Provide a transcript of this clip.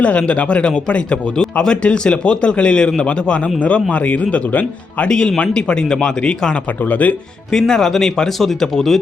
அந்த நபரிடம் ஒப்படைத்த போது அவற்றில் சில போத்தல்களில் இருந்த மதுபானம் நிறம் மாறி இருந்ததுடன் அடியில் மண்டி படிந்த மாதிரி காணப்பட்டுள்ளது. பின்னர் அதனை பரிசோதித்த போது